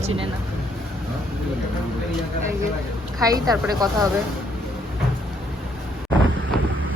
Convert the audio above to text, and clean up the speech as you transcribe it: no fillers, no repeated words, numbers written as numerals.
চিনে না। এই যে খাই, তারপরে কথা হবে।